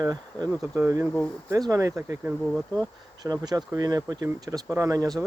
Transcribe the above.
Ну, тобто він був призваний, так як він був в АТО, ще на початку війни, потім через поранення залишився.